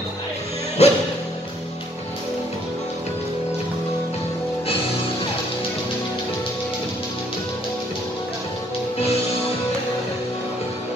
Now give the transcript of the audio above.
(no speech)